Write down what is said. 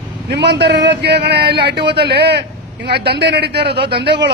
ನಿಮ್ಮಂತರ ಇರೋದಕ್ಕೆ ಕಣೆ ಇಲ್ಲಿ RTOದಲ್ಲಿ ಹಿಂಗ ದಂಧೆ ನಡೀತಾ ಇರೋದು, ದಂಧೆಗಳು.